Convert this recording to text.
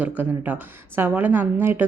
ചേർക്കുന്നുണ്ട് കേട്ടോ. സവാള നന്നായിട്ട്.